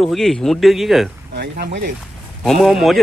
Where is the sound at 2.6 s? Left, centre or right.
Centre.